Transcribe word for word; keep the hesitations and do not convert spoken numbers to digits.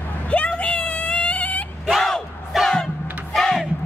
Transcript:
Here we go!